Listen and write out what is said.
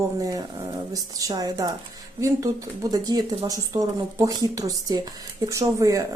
Не вистачає. Да. Він тут буде діяти в вашу сторону по хитрості. Якщо ви